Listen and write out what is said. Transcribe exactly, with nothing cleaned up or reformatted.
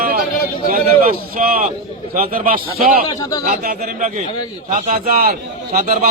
ছয় হাজার পাঁচশো, ছয় হাজার পাঁচশো, সাত হাজার ইমরাকি, সাত হাজার, সাত হাজার।